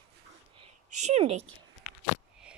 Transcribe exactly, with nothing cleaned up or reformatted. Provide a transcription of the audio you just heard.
Şimdi.